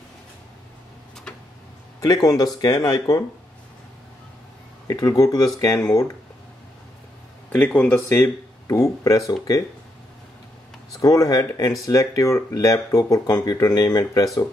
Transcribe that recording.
Click on the scan icon. It will go to the scan mode. Click on the save to, press OK. Scroll ahead and select your laptop or computer name and press OK.